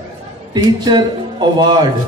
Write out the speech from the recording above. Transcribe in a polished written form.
Teacher Award.